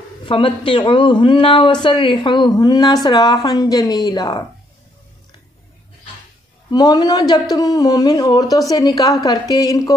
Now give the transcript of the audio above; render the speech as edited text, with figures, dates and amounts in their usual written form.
फमत्तिऊहुन्ना वसर्रिहूहुन्ना सराहन जमीला। मोमिनों, जब तुम मोमिन औरतों से निकाह करके इनको